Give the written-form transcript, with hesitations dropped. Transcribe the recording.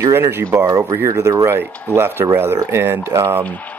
Your energy bar over here to the right, left or rather, and